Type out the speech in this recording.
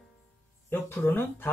옆으로는 다.